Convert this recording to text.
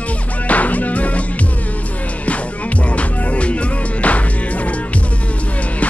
Talking about the mud, man.